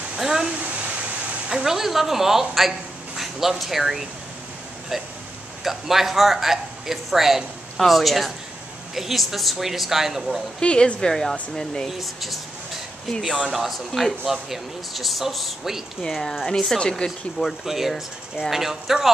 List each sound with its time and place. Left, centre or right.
0.2 s a sound: centre
1.5 s speech: centre
5.6 s speech: centre
10.6 s speech: left
12.0 s speech: centre
13.5 s speech: centre
16.1 s speech: centre
17.0 s speech: centre
17.6 s speech: centre